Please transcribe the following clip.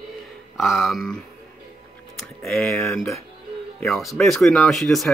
And you know, so basically now she just